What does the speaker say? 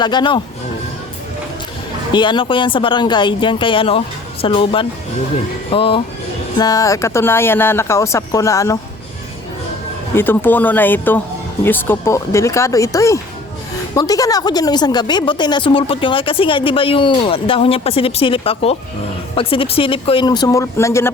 Talaga, no? I-ano ko yan sa barangay, diyan kay ano, sa Luban. Lubin. Oo. Na katunayan na nakausap ko na ano, itong puno na ito. Diyos ko po, delikado ito eh. Munti ka na ako dyan nung isang gabi, buti na sumulpot yung kasi nga di ba yung dahon niya pasilip-silip ako. Pag silip-silip ko, nandiyan na.